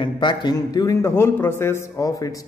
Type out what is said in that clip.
And packing during the whole process of its.